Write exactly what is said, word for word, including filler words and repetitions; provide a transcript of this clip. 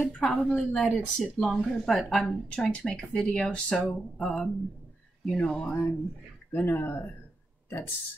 Could probably let it sit longer, but I'm trying to make a video, so, um, you know, I'm gonna, that's.